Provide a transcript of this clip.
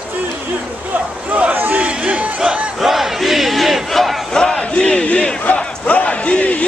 Радіївка! Радіївка! Радіївка!